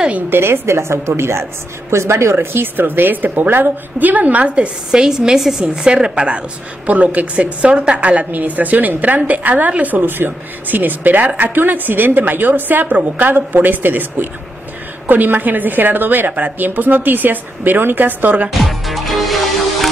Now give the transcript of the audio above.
De interés de las autoridades, pues varios registros de este poblado llevan más de 6 meses sin ser reparados, por lo que se exhorta a la administración entrante a darle solución, sin esperar a que un accidente mayor sea provocado por este descuido. Con imágenes de Gerardo Vera para Tiempos Noticias, Verónica Astorga.